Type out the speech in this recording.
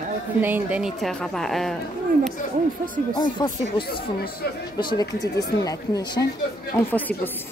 اثنين داني تاغا اونفاسي بوسفنس باش هذاك انت دي سنعت نيشان اونفاسي.